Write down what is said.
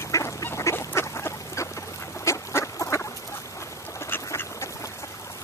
(no speech)